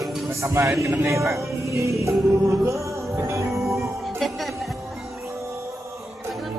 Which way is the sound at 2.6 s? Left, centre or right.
Right.